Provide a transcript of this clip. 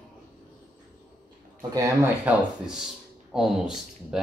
Okay, and my health is almost back.